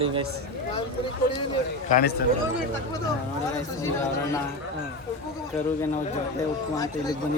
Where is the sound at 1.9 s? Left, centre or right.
Left.